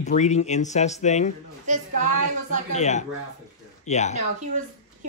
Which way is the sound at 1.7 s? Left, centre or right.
Right.